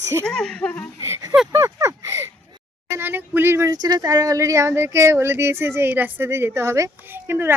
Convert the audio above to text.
এখানে অনেক পুলিশ বসেছিল, তারা অলরেডি আমাদেরকে বলে দিয়েছে যে এই রাস্তা দিয়ে যেতে হবে, কিন্তু।